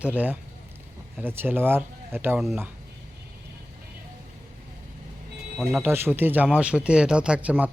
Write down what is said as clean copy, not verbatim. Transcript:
ভিতরে এটা সেলোয়ার, এটা ওড়না, ওড়নাটা সুতি, জামাও সুতি। এটাও থাকছে মাত্র।